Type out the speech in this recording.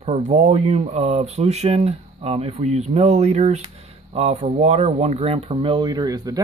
Per volume of solution. If we use milliliters for water, 1 gram per milliliter is the